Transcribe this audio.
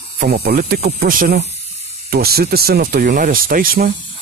From a political prisoner to a citizen of the United States, man.